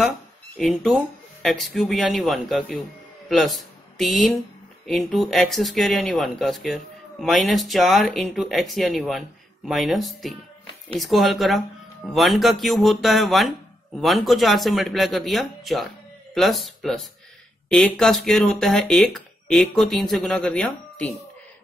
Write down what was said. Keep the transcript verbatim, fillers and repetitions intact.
Into x cube यानी one का cube plus तीन into x square यानी वन का स्क्वायर माइनस चार इंटू एक्स यानी वन माइनस तीन। इसको हल करा, वन का क्यूब होता है वन, वन को चार से मल्टीप्लाई कर दिया चार, प्लस प्लस एक का स्क्वायर होता है एक, एक को तीन से गुना कर दिया तीन।